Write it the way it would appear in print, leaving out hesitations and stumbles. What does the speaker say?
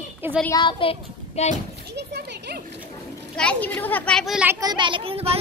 इधर यहाँ पे गाइस। गाइस, ये वीडियो को सब्सक्राइब करो, लाइक करो, बेल आइकन दबा।